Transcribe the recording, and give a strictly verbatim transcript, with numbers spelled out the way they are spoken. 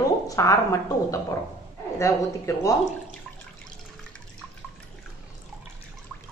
சாறு மட்டும் ஊற்ற போகிறோம். இதை ஊற்றிக்கிடுவோம்.